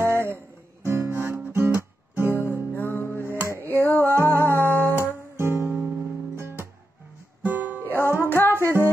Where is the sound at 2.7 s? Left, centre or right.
Left.